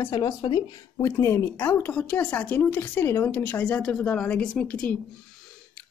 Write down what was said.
مثلا الوصفة دي وتنامي، أو تحطيها ساعتين وتغسلي لو انت مش عايزاها تفضل على جسمك كتير.